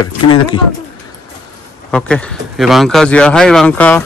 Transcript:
Give me the key. Okay, Ivanka's here. Hi, Ivanka.